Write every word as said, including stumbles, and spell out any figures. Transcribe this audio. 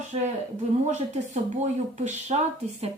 Ви можете собою пишатися.